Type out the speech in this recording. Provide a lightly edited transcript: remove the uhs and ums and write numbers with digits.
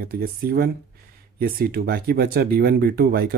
तो ये C1, ये C2, बाकी बचा B1 B2, Y का।